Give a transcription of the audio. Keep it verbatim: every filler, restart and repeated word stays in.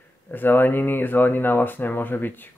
Zeleniny. Zelenina vlastne môže byť